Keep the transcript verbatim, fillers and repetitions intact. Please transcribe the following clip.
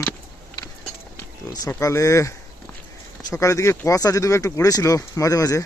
তো সকালে সকালের দিকে কুয়াশা যদি একটু পড়েছিল মাঝে মাঝে।